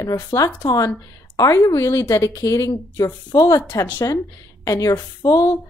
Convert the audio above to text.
And reflect on, are you really dedicating your full attention and your full